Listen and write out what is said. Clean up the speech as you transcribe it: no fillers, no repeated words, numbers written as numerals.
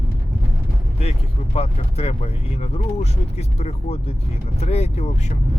В деяких випадках треба і на другу швидкість переходити, і на третю. В общем,